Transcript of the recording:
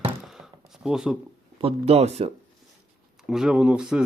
Способ поддався. Вже воно все.